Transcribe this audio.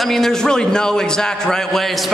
I mean, there's really no exact right way,